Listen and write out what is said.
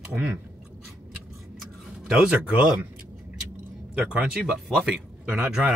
Those are good. They're crunchy but fluffy. They're not dry.